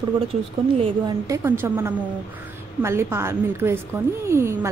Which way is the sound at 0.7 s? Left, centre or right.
Right.